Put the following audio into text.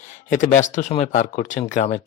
এতে ব্যস্ত সময় পার করছেন গ্রামের।